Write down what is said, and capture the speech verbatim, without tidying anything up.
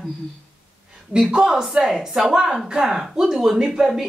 Because sɛ sɛ woanka a, wode wɔ nipa bi.